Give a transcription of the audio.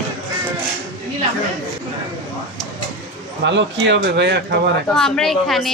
ভালো কি হবে ভাইয়া খাবার? তো আমরা এখানে।